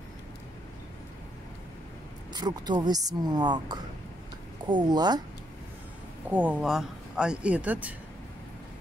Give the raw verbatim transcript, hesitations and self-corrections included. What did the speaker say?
Фруктовый смак. Кола. Кола. А этот?